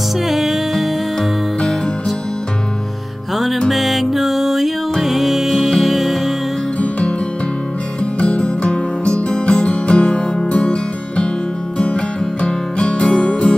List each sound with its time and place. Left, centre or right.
0.3 s music: centre
3.7 s music: centre
6.8 s music: left